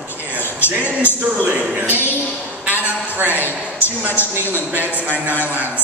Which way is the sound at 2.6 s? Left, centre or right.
Right.